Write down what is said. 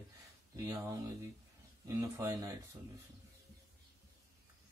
तो यहाँ होंगे जी इनफाइनाइट सॉल्यूशन।